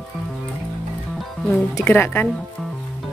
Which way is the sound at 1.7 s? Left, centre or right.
Left.